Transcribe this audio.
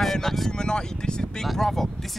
Illuminati, this is Big Brother. This